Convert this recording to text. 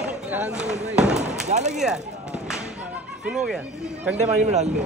क्या लगी है? सुनो गया, ठंडे पानी में डाल दे।